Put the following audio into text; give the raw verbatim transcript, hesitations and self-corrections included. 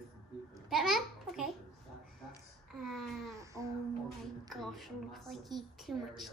Batman? Okay. Uh, oh my gosh, it looks like he eat too much.